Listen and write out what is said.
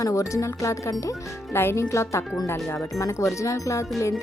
మన original cloth కంటే lining cloth తక్కువ ఉండాలి కాబట్టి మనకు original cloth length.